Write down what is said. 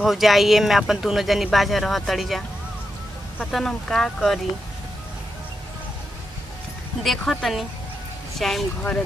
भौजाइए में अपन दोनों जनी बाझा रह तड़ी जा। पता न हम का करी। देखो तनी चाइम घर।